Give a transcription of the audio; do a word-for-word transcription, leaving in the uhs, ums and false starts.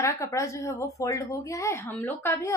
हमारा कपड़ा जो है वो फोल्ड हो गया है, हम लोग का भी।